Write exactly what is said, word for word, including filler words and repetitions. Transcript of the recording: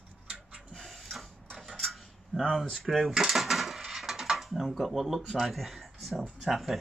Now the screw. Now we've got what looks like a self-tapper.